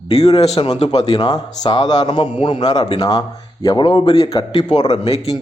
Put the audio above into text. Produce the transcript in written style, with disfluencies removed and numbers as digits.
Duration வந்து பார்த்தீங்கன்னா சாதாரணமாக 3 மணி நேரம் அப்படின்னா எவ்வளோ பெரிய கட்டி போடுற மேக்கிங்.